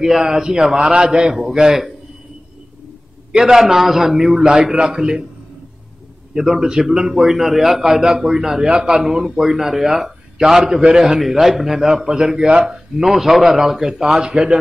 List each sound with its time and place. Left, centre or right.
0.0 s speech: centre
3.3 s a man's voice: centre
3.5 s speech: centre
6.3 s speech: centre
14.2 s a man's voice: right